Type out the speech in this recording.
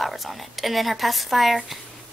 Flowers on it. And then her pacifier.